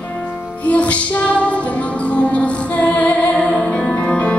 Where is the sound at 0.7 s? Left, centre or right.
Left.